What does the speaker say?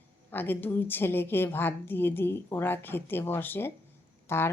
আগে দুই ছেলেকে ভাত দিয়ে দিই, ওরা খেতে বসে। তার।